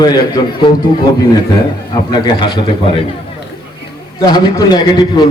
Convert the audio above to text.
একজন কৌতুক অভিনেতা আপনাকে হাসাতে পারেনি। তা আমি তো নেগেটিভ রোল।